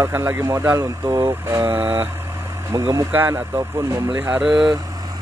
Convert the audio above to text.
Keluarkan lagi modal untuk menggemukkan ataupun memelihara.